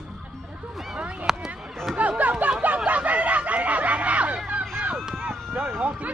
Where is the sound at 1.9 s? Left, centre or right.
Right.